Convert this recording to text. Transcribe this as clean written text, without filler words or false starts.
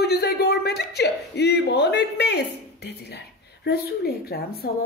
Mucize görmedikçe iman etmeyiz dediler. Resul-i Ekrem.